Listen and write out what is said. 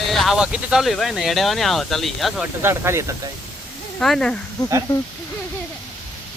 हवा किती चालू आहे बाय ना, येड्यावाने हवा चालू आहे, असं वाटतं झाड खाली येतं काय. हा ना.